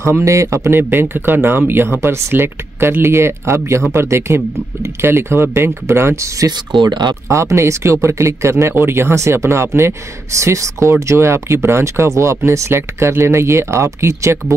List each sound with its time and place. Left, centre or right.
0.0 s speech: right
6.8 s speech: right
7.2 s speech: right